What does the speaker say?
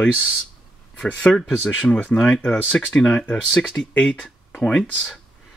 Place for third position with 68 points.